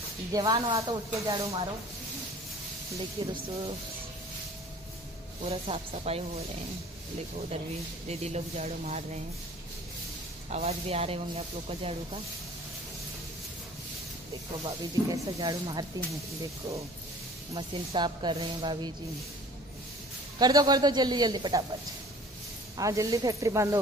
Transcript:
जवान हुआ तो उठ के झाड़ू मारो। देखिए दोस्तों, पूरा साफ सफाई हो रहे हैं। देखो उधर भी दीदी लोग झाड़ू मार रहे हैं, आवाज़ भी आ रहे होंगे आप लोग का झाड़ू का। देखो भाभी जी कैसा झाड़ू मारती हैं। देखो मशीन साफ कर रहे हैं भाभी जी। कर दो, कर दो जल्दी जल्दी फटाफट। हाँ जल्दी फैक्ट्री बंद हो।